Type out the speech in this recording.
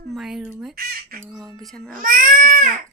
মায়ের রুমে। তো বিছানা।